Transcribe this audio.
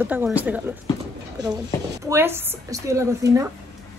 Con este calor. Pero bueno. Pues estoy en la cocina.